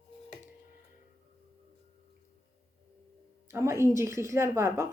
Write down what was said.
Amma incikliklər var. Bax.